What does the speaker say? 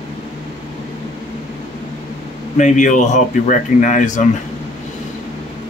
Maybe it'll help you recognize them.